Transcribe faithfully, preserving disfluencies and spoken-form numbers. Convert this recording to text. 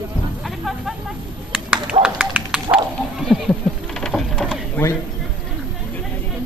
Oui.